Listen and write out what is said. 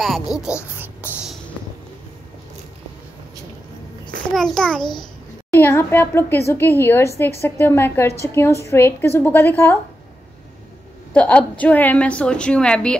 मैं नहीं देख सकती। स्मेल तो आ रही है। यहाँ पे आप लोग किजू के हेयर्स देख सकते हो, मैं कर चुकी हूँ स्ट्रेट। किजू बुका दिखाओ। तो अब जो है मैं सोच रही हूँ मैं भी।